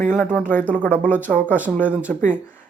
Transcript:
మిగిలినటువంటి రైతులకు డబ్బులు వచ్చే అవకాశం లేదని చెప్పి.